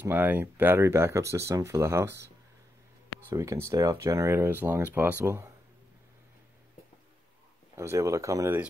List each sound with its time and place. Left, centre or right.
0.0 s speech: centre
3.3 s speech: centre
7.7 s speech: centre